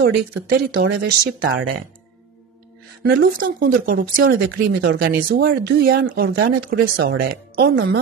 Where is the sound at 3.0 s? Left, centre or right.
Right.